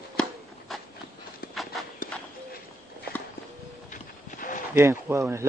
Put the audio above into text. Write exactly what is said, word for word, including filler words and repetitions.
Bien jugado un